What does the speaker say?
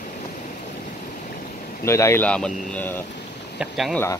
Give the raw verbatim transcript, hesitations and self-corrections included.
Nơi đây là mình chắc chắn là.